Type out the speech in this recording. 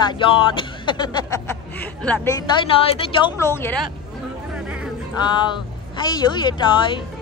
Là dò là đi tới nơi tới chốn luôn vậy đó. Hay dữ vậy trời.